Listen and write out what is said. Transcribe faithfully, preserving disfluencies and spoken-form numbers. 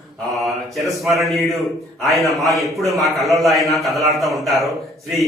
ఆ, చిరస్మరణీయుడు. ఆయన మా ఎప్పుడు మా కళ్ళల్లో ఆయన కదలాడుతూ ఉంటారు. శ్రీ.